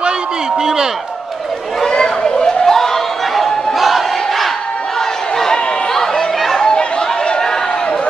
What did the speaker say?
Wavy, Peanut.